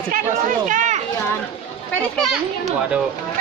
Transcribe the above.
Waduh.